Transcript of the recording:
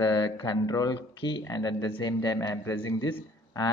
control key, and at the same time I am pressing this